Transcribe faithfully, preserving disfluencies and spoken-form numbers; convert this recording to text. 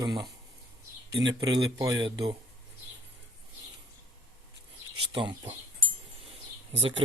І не прилипає до штампа. Закриваємо.